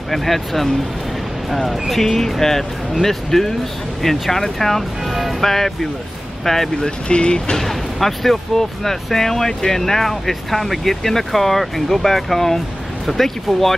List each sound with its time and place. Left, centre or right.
0.1 s speech: centre
7.1 s speech: left
7.5 s speech: centre